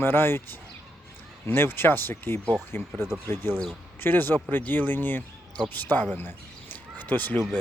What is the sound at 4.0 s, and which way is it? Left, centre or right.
Speech, left.